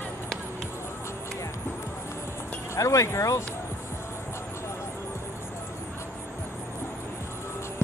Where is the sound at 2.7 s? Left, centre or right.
Left.